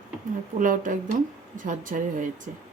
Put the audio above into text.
পোলাওটা একদম ঝরঝরে হয়েছে।